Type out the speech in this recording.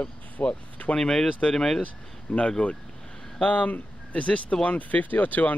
What, 20 meters, 30 meters? No good. Is this the 150 or 200?